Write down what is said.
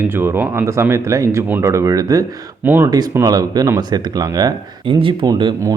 வரும். அந்த சமயத்தில் இஞ்சி பூண்டோட விழுது 3 டீஸ்பூன் அளவுக்கு நம்ம சேர்த்துக்கலாங்க. இஞ்சி பூண்டு 3